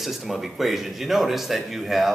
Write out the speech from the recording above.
System of equations, you notice that you have